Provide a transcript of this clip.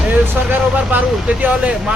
চৰকাৰ হ'বাৰ পাৰোঁ, তেতিয়াহ'লে।